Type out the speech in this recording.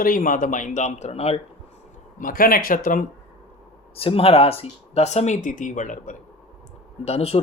மாதம் 5ஆம் திருநாள், மக நட்சத்திரம், சிம்ம ராசி, தசமி திதி வளர்பறை. தனுசு.